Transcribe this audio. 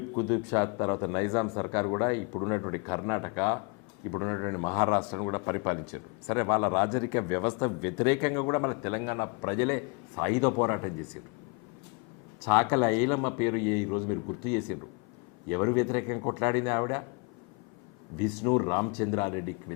కుతుబ్ షా తర్వాత నైజాం సర్కార్ కూడా ఇప్పుడున్నటువంటి కర్ణాటక, ఇప్పుడున్నటువంటి మహారాష్ట్రను కూడా పరిపాలించారు. సరే, వాళ్ళ రాజరిక వ్యవస్థ వ్యతిరేకంగా కూడా మన తెలంగాణ ప్రజలే సాయుధ పోరాటం చేశారు. చాకలి ఐలమ్మ పేరు ఈరోజు మీరు గుర్తు చేసిండ్రు. ఎవరు వ్యతిరేకంగా కొట్లాడింది ఆవిడ? విష్ణు రామచంద్రారెడ్డికి.